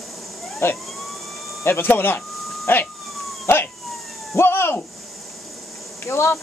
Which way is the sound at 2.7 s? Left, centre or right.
Left.